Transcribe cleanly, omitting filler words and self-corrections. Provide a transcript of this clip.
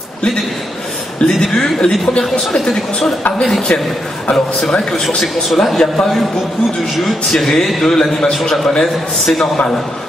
Les débuts. Les débuts, les premières consoles étaient des consoles américaines. Alors c'est vrai que sur ces consoles-là, il n'y a pas eu beaucoup de jeux tirés de l'animation japonaise, c'est normal.